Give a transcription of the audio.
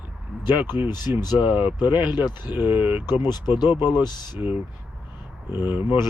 Дякую всім за перегляд. Кому сподобалось, може.